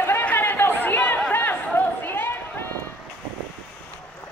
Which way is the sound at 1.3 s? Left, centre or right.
Left.